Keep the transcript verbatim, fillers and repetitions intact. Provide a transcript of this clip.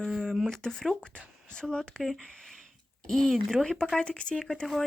Мультифрукт солодкий. І другий пакетик цієї категорії.